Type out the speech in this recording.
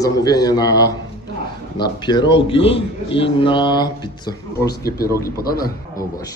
Zamówienie na pierogi i na pizzę. Polskie pierogi podane? O właśnie.